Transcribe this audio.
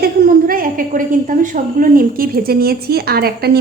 দেখুন বন্ধুরা, এক এক করে কিন্তু আমি সবগুলো নিমকি ভেজে নিয়েছি। আর একটা